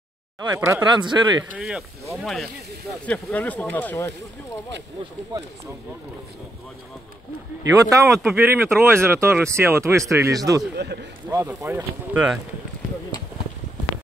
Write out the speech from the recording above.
Давай про трансжиры. Привет, Ломаня. Всех покажи, сколько у нас человек. И вот там вот по периметру озера тоже все вот выстроились, ждут. Ладно, поехали. Так.